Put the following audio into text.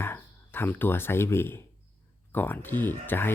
ทำตัว sideway ก่อนที่จะให้